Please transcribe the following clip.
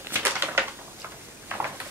(no speech)